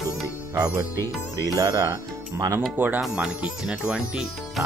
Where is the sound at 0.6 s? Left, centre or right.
Right.